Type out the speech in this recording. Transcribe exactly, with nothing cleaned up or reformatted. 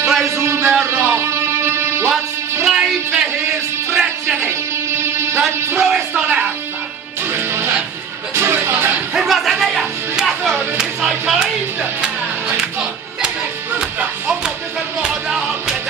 Praise their wrath. What's pride for his treachery? The truest on earth! Truest on earth! The truest on earth! It was Aeneas, the other in his high kind! Oh, what is the Lord?